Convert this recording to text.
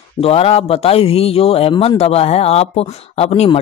द्वारा बताई हुई जो M1 दवा है आप अपनी।